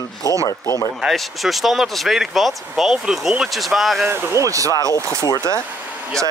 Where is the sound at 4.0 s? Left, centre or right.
Right.